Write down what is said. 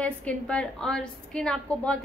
Skin पर और skin आपको बहुत।